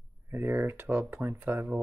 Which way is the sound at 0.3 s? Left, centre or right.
Right.